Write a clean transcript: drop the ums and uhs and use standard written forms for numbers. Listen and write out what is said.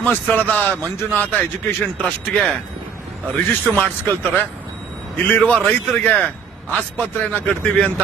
ಧರ್ಮಸ್ಥಳದ Manjunatha education ಟ್ರಸ್ಟ್ಗೆ register ಮಾಡಿಸ್ಕೊಳ್ತಾರೆ. ಇಲ್ಲಿರುವ ರೈತರಿಗೆ ಆಸ್ಪತ್ರೆಯನ್ನ ಕಟ್ತೀವಿ ಅಂತ.